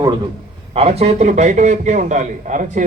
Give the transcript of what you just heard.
అరచేతులు బయట వైపుకే ఉండాలి.